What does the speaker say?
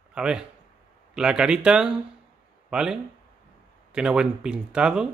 A ver, la carita, ¿vale? Tiene buen pintado.